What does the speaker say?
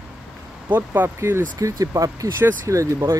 Подпапки или скрити папки 6000 бройки.